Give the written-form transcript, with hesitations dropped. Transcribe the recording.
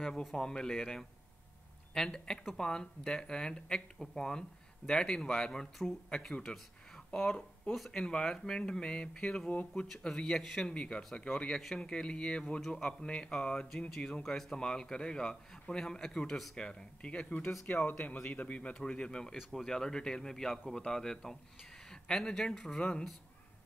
है वो फॉर्म में ले रहे हैं, and act upon that environment through actuators, और उस एनवायरनमेंट में फिर वो कुछ रिएक्शन भी कर सके, और रिएक्शन के लिए वो जो अपने जिन चीज़ों का इस्तेमाल करेगा उन्हें हम एक्यूटर्स कह रहे हैं। ठीक है, एक्यूटर्स क्या होते हैं मज़ीद अभी मैं थोड़ी देर में इसको ज़्यादा डिटेल में भी आपको बता देता हूँ। An agent runs।